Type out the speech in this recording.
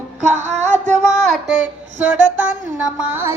आज वाटे सोडताना माय.